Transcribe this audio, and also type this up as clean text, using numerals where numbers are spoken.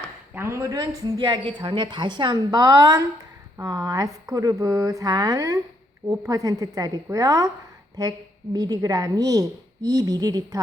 약물은 준비하기 전에 다시 한번 아스코르브산 5%짜리고요. 100mg이 2ml.